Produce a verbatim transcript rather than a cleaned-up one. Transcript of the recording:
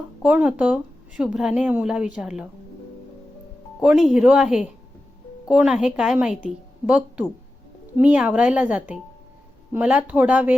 कोण होतं? शुभ्राने अमूला विचारलं. कोणी हिरो आहे. कोण आहे काय माहिती. बघ तू. मी आवरायला जाते. मला थोडा वेळ.